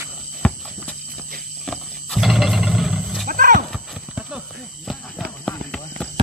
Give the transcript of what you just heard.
Bataw!